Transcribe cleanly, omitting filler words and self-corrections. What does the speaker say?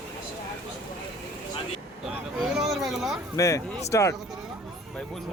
নে, স্টার্ট।